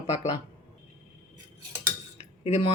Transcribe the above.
பார்க்கலாம். இது.